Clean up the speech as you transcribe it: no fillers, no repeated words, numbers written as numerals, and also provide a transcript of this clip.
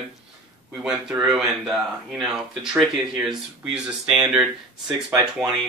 We went through and, you know, the trick here is we use a standard 6x20.